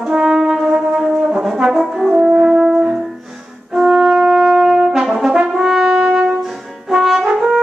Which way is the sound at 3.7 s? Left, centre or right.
Centre.